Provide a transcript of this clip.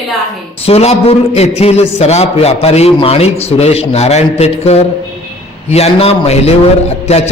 आहे. सोलापूर येथील सराफ व्यापारी माणिक सुरेश नारायण पेटकर यांना महिलेवर अत्याचार.